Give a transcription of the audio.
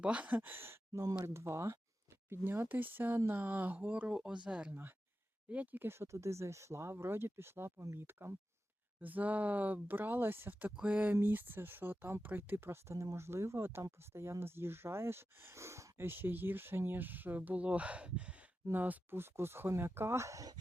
Номер 2. Піднятися на гору Озерна. Я тільки що туди зайшла, вроді пішла по міткам. Забралася в таке місце, що там пройти просто неможливо, там постійно з'їжджаєш, ще гірше, ніж було на спуску з Хом'яка.